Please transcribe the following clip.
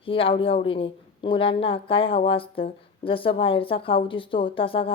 ही आवडीआवडीने. मुलांना काय हवं असतं? जसं बाहेरचा खाऊ दिसतो तसा.